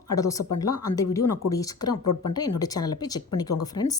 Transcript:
அடை தோசை பண்ணலாம். அந்த வீடியோ நான் கூடிய சீக்கிரம் அப்லோட் பண்ணுறேன். என்னுடைய சேனலை போய் செக் பண்ணிக்கோங்க ஃப்ரெண்ட்ஸ்.